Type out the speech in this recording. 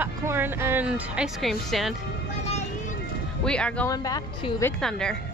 Popcorn and ice cream stand. We are going back to Big Thunder.